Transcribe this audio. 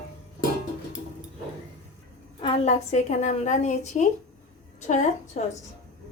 আর লাগছে এখানে আমরা নিয়েছি সয়া সস।